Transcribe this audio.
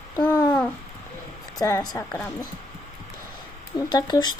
No, w CS-a gramy. No tak już.